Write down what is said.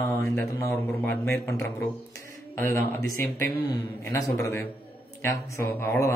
இந்த இடத்துல நான் ரொம்ப ரொம்ப அட்மையர் பண்ணுறேன் ப்ரோ. அதுதான். At the same time என்ன சொல்கிறது, யா, ஸோ அவ்வளோதான்.